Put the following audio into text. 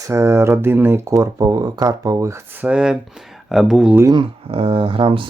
Родини Карпових. Це був лин грам.